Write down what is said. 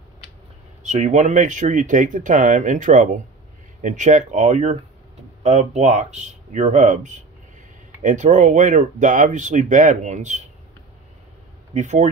So you want to make sure you take the time and trouble and check all your blocks, your hubs, and throw away the obviously bad ones before